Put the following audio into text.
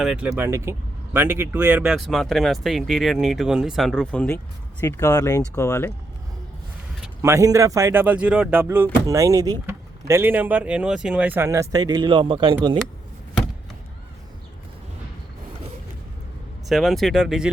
పెట్టలే బండికి. బండికి 2 ఎయిర్ బ్యాగ్స్ మాత్రమే వస్తాయి. ఇంటీరియర్ నీట్గా ఉంది, సన్ రూఫ్ ఉంది, సీట్ కవర్లు వేయించుకోవాలి. మహీంద్రా 500 W9 ఇది. ఢిల్లీ number, NOC invoice అన్నీ వస్తాయి. ఢిల్లీలో అమ్మకానికి ఉంది. 7 seater diesel.